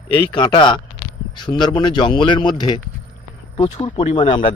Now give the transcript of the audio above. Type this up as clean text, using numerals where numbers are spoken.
এই কাঁটা সুন্দরবনের জঙ্গলের মধ্যে প্রচুর পরিমাণে আমরা।